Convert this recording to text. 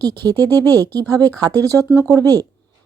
কি খেতে দেবে, কিভাবে খাতির যত্ন করবে।